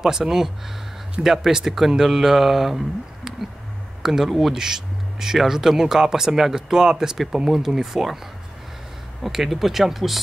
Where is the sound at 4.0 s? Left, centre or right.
Centre.